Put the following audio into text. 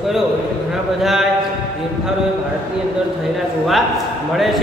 કર્યો, એટલે ઘણા બધા ફેરફારો એ ભારતની અંદર થયેલા જોવા મળે છે.